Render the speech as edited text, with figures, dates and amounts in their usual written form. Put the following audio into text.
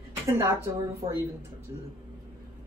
Knocks over before he even touches it.